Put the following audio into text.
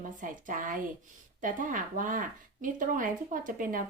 มาใส่ใจ แต่ถ้าหากว่ามีตรงไหนที่พอจะเป็นแนว